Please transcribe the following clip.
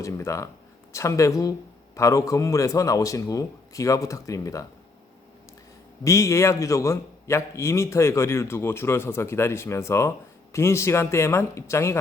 이루어집니다. 참배 후 바로 건물에서 나오신 후 귀가 부탁드립니다. 미예약 유족은 약 2m의 거리를 두고 줄을 서서 기다리시면서 빈 시간대에만 입장이